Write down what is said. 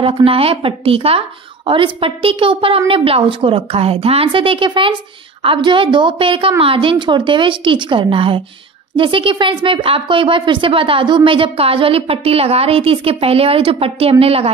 रखना है पट्टी का, और इस पट्टी के ऊपर हमने ब्लाउज को रखा है। ध्यान से देखिए फ्रेंड्स, अब जो है दो पैर का मार्जिन छोड़ते हुए स्टिच करना है। जैसे कि फ्रेंड्स मैं आपको एक बार फिर से बता दूं, मैं जब काज वाली पट्टी लगा रही थी, इसके पहले वाली जो पट्टी हमने लगाई।